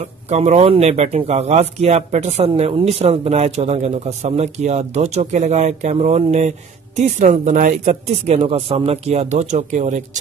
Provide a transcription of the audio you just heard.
Cameron ने batting का आगाज किया। पैटरसन ने 19 रन बनाए, 14 गेंदों का सामना किया, 2 चौके लगाए। कैमरॉन ने 30 रन बनाए, 31 गेंदों का सामना किया, 2 चौके और एक।